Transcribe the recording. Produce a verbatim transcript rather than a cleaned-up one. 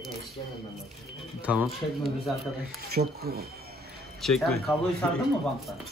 Tamam. Çekme biz arkadaş. Çok Çekme. Sen kabloyu sardın mı bantla?